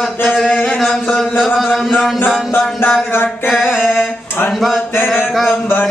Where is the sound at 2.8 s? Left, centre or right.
Left.